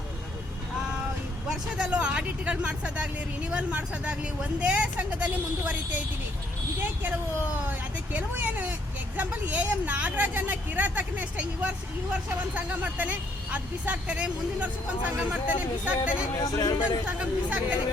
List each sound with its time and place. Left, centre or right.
1.5 s speech: centre
7.0 s speech: right
16.4 s speech: left
17.1 s speech: centre